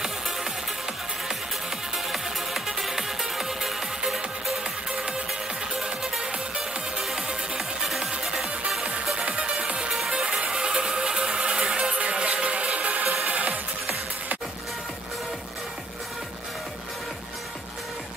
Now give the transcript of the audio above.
(no speech)